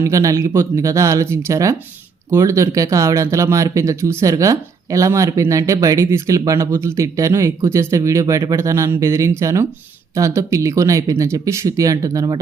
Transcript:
నలిగిపోతుంది కదా, ఆలోచించారా? గోల్డ్ దొరికాక ఆవిడ అంతలా మారిపోయిందో చూసారుగా. ఎలా మారిపోయిందంటే బయటికి తీసుకెళ్ళి బండబూతులు తిట్టాను, ఎక్కువ చేస్తే వీడియో బయట పెడతానని బెదిరించాను, దాంతో పిల్లికోన అయిపోయిందని చెప్పి శృతి అంటుందన్నమాట.